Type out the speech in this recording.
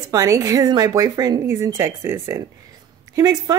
It's funny because my boyfriend, he's in Texas, and he makes fun.